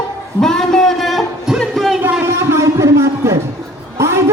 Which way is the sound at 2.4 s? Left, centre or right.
Right.